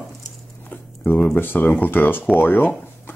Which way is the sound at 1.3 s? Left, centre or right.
Left.